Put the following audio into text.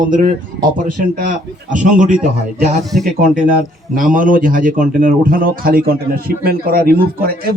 বন্দরের অপারেশনটা সংগঠিত হয়। জাহাজ থেকে কন্টেনার নামানো, জাহাজে কন্টেনার উঠানো, খালি কন্টেনার শিপমেন্ট করা, রিমুভ করা।